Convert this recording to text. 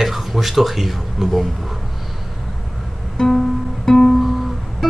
Fica com gosto horrível no bambu.